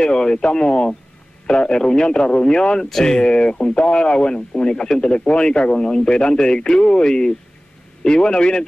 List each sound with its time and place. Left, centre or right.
0.0 s speech: centre